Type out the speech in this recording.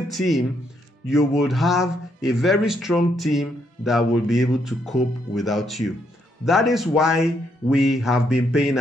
Team, you would have a very strong team that will be able to cope without you. That is why we have been paying.